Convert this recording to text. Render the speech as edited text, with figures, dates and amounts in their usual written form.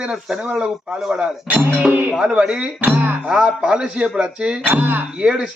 శనివారం పాలు పడాలి. పాలు పడి ఆ పాలు చేపులు వచ్చి 7.